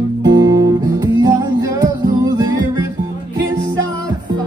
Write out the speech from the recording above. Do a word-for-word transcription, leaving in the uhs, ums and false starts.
Baby, I just know there is can't start a fire.